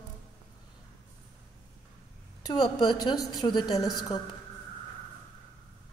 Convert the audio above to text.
Two apertures through the telescope.